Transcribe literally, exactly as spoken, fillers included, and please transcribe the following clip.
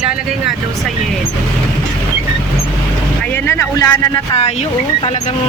Lalagay nga daw sa yelo. Ayan na, naulanan na tayo. Oh. Talagang.